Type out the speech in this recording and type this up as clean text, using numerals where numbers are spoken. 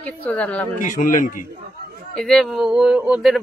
কিচ্ছু জানলাম না। কি শুনলেন কি? এই যে ওদের।